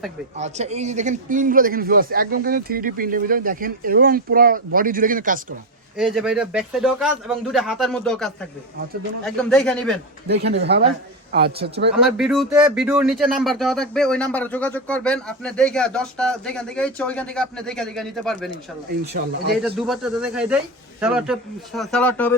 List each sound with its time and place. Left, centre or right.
0.3 s speech: right
6.0 s speech: centre
10.2 s speech: right
12.0 s speech: centre
19.1 s speech: right
19.6 s speech: centre